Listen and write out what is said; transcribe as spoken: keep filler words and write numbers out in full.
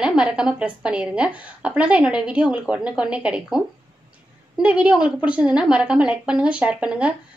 மறக்காமல் ப்ரெஸ் பண்ணிடுங்க. அப்படின்னா தான் என்னோடய வீடியோ உங்களுக்கு உடனுக்குடனே கிடைக்கும். இந்த வீடியோ உங்களுக்கு பிடிச்சிருந்ததுன்னா மறக்காமல் லைக் பண்ணுங்கள், ஷேர் பண்ணுங்கள்.